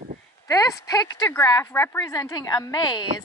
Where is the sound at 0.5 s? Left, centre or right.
Centre.